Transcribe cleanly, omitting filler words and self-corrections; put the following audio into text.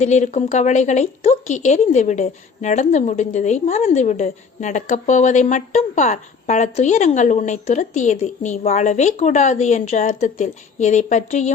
இருக்கும் கவலைகளை தூக்கி எறிந்துவிடு. நடந்து முடிந்ததை மறந்துவிடு. நடக்கப் போவதை மட்டும் பார். பல துயரங்கள் உன்னை துரத்தியது. நீ வாழவே கூடாது என்ற அர்த்தத்தில் எதை பற்றியும்.